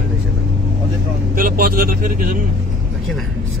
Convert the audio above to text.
त्यसलाई पज गरेर फेरि के जाउँ न। किन?